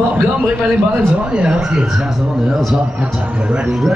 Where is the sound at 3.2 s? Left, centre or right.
Right.